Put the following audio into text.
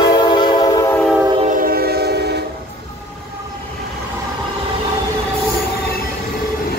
(no speech)